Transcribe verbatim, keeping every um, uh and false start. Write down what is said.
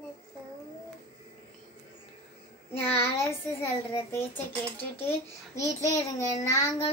நான் அரசு சொல்ற பேச்சை கேட்டுட்டு வீட்டிலே இருங்க. நாங்களும்.